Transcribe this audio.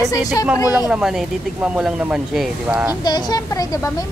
Eh, titikman mo lang naman eh. Titikman mo lang naman siya eh, di ba? Hindi, syempre, di ba, may